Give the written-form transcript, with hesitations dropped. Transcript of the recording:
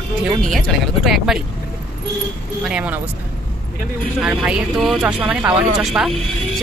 ঢেউ নিয়ে চলে গেল, দুটো একবারই, মানে এমন অবস্থা। আর ভাইয়ের তো চশমা মানে পাওয়ারই চশমা।